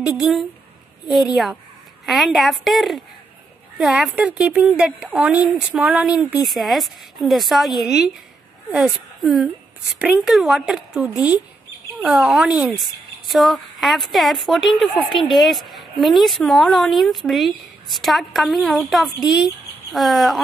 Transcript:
Digging area. And after keeping that onion, small onion pieces in the soil, sprinkle water to the onions. So after 14 to 15 days, many small onions will start coming out of the